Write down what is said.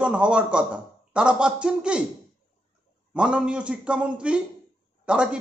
হওয়ার কথা, তারা পাচ্ছেন কি? মাননীয় শিক্ষামন্ত্রী, তারা কি?